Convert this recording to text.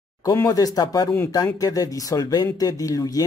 Cómo destapar un tanque de disolvente diluyente.